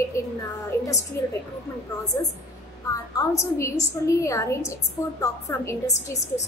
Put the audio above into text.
In industrial recruitment process. Also, we usually arrange expert talk from industries to